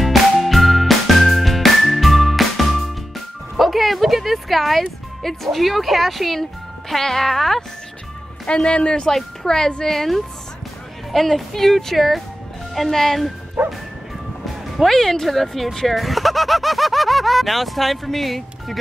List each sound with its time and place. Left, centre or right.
0.0 s music: centre
6.9 s speech: centre
8.5 s a man's voice: left
9.1 s speech: centre
9.8 s speech: centre
13.6 s bow-wow: right
14.4 s speech: centre